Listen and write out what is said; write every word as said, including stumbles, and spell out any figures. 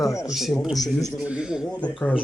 Так, усім порушує привіт. Міжнародні угоди. Покажу.